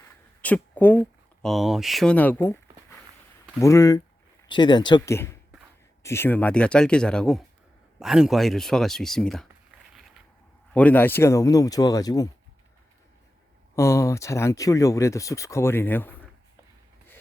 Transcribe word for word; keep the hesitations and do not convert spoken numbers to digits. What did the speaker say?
춥고 어, 시원하고 물을 최대한 적게 주시면 마디가 짧게 자라고 많은 과일을 수확할 수 있습니다. 올해 날씨가 너무너무 좋아가지고 어, 잘 안 키우려고 그래도 쑥쑥 커버리네요.